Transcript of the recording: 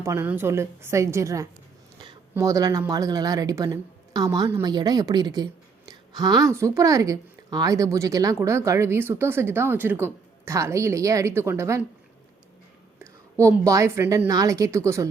பண்ணணும்னு சொல்லு, செஞ்சிடுறேன். முதல்ல நம்ம ஆளுங்களெல்லாம் ரெடி பண்ணு. ஆமாம், நம்ம இடம் எப்படி இருக்குது? ஆ, சூப்பராக இருக்குது. ஆயுத பூஜைக்கெல்லாம் கூட கழுவி சுத்தம் செஞ்சு தான் வச்சுருக்கோம். தலையிலேயே அடித்து கொண்டவன், உன் பாய் ஃப்ரெண்டை நாளைக்கே தூக்க சொல்லு.